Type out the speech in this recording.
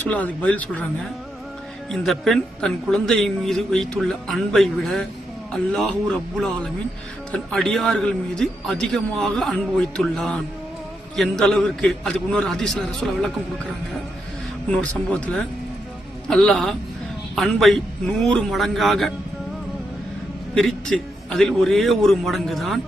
அதுக்கு பதில் சொல்கிறாங்க, இந்த பெண் தன் குழந்தை மீது வைத்துள்ள அன்பை விட அல்லாஹூ ரப்புல் ஆலமீன் தன் அடியார்கள் மீது அதிகமாக அன்பு வைத்துள்ளான். எந்த அளவிற்கு? அதுக்கு இன்னொரு ஹதீஸ்ல ரசூலா விளக்கம் கொடுக்குறாங்க. இன்னொரு சம்பவத்தில் அல்லாஹ் அன்பை 100 மடங்காக பிரித்து அதில் ஒரே ஒரு மடங்கு தான்.